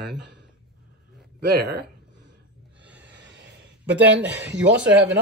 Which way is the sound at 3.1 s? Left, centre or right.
Right.